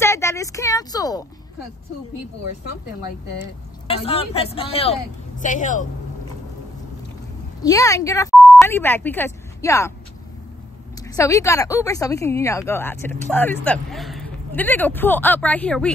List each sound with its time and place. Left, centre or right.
0.0 s speech: centre
3.3 s speech: centre
7.6 s a woman's voice: centre
11.1 s a woman's voice: centre